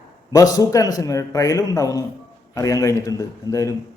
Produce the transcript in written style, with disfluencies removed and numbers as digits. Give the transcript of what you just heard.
Bazooka എന്ന സിനിമയുടെ trailer ഉണ്ടാവുമെന്ന് അറിയാൻ കഴിഞ്ഞിട്ടുണ്ട്. എന്തായാലും.